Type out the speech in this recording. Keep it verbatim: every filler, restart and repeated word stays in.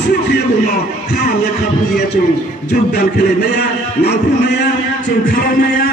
Khe bono kham ya khapu ye chung যোগদান খেলে মায়া, নাংখু মায়া, chung খালাও মায়া।